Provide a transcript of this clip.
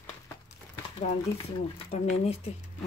Grandísimo. También este.